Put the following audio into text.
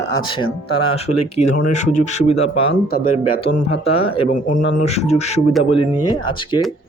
আছেন তারা আসলে কী ধরনের সুযোগ সুবিধা পান, তাদের বেতন ভাতা এবং অন্যান্য সুযোগ সুবিধাবলী নিয়ে আজকে।